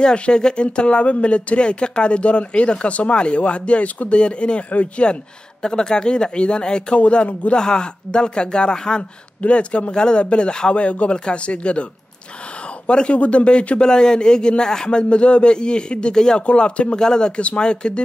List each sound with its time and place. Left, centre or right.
0.0 s speech: left
4.1 s speech: left
4.6 s speech: left
5.6 s speech: left
9.4 s speech: left
10.7 s speech: left
13.8 s speech: left
17.0 s speech: left